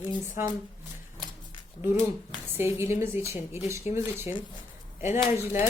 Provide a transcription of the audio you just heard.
İnsan, durum, sevgilimiz için, ilişkimiz için enerjiler.